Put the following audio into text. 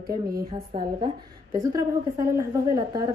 Que mi hija salga de su trabajo, que sale a las 2 de la tarde.